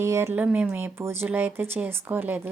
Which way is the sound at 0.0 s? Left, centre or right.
Right.